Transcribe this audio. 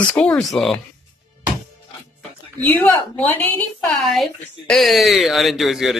The scores, though. You at 185. Hey, I didn't do as good.